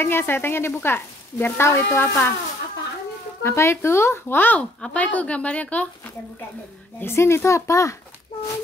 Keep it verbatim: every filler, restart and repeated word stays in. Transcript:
Setengnya, setengnya dibuka biar tahu itu apa. Apaan itu? Apa itu? Wow, apa itu gambarnya kok? Kita buka dari Yasin, itu apa?